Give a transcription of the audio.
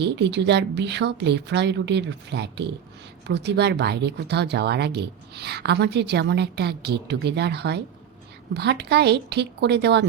ঋজুদার bishop Lefroy রোডের ফ্ল্যাটে প্রতিবার বাইরে কোথাও যাওয়ার আগে আমাদের যেমন একটা গেট টুগেদার হয়, ভাটকায় ঠিক করে দেওয়া।